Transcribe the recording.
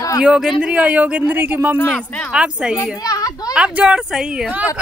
योगेंद्री और योगेंद्री की मम्मी अब सही है, अब जोड़ सही है।